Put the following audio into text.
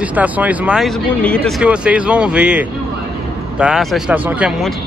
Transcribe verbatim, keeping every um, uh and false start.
Estações mais bonitas que vocês vão ver, tá? Essa estação aqui é muito